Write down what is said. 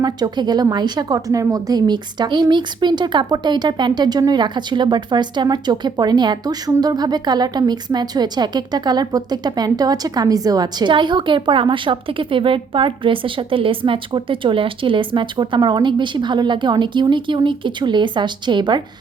আমার চোখে গেল মাইশা কটনের মধ্যে এই মিক্সটা। এই মিক্স প্রিন্টের কাপড়টা এটার প্যান্টের জন্যই রাখা ছিল, বাট ফার্স্টে আমার চোখে পড়েনি। এত সুন্দরভাবে কালারটা মিক্স ম্যাচ হয়েছে, এক একটা কালার প্রত্যেকটা প্যান্টেও আছে, কামিজেও আছে। যাই হোক, এরপর আমার সব থেকে ফেভারিট পার্ট ড্রেসের সাথে লেস ম্যাচ করতে চলে আসছি। লেস ম্যাচ করতে আমার অনেক বেশি ভালো লাগে, অনেক ইউনিক ইউনিক কিছু লেস আসছে এবার।